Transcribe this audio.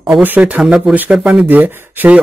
অবশ্যই ঠান্ডা পরিষ্কার পানি দিয়ে সেই